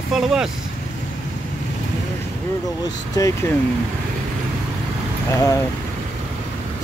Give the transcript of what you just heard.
Follow us. First hurdle is taken.